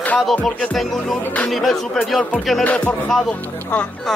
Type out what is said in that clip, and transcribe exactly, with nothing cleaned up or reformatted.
Porque tengo un, un nivel superior, porque me lo he forjado. Ah, ah.